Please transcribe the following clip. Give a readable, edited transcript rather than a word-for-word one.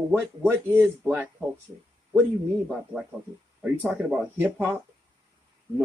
What is black culture? What do you mean by black culture? Are you talking about hip hop? No.